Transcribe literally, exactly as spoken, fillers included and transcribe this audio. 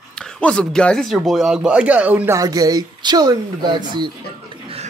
What's up, guys? It's your boy Agba. I got Onage chilling in the backseat.